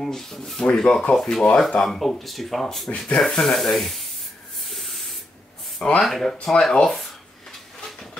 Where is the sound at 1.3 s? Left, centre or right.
Left.